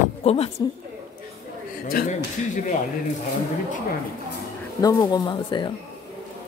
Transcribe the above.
고맙습니다. 왜냐면 진실을 알리는 사람들이 필요하니까. 너무 고마우세요.